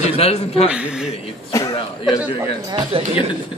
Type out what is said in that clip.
Dude, that doesn't count. You didn't eat it. You spit it out. You got to do it again.